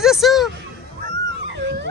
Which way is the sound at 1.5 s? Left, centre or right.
Right.